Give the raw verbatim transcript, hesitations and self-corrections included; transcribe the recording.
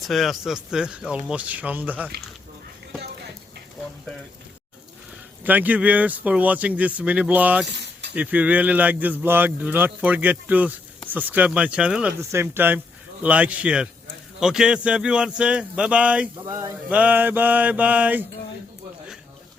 আস্তে আস্তে almost Sandhya. Thank you viewers for watching this mini blog. If you really like this blog, do not forget to subscribe my channel. At the same time, like, share. Okay, so everyone say bye bye. Bye bye. Bye bye bye.